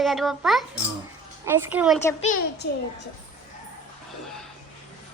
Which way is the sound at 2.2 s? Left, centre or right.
Left.